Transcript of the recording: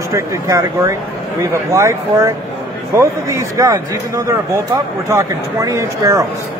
Restricted category. We've applied for it. Both of these guns, even though they're a bullpup, we're talking 20-inch barrels.